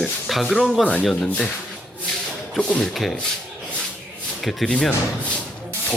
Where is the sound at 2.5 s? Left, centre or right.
Centre.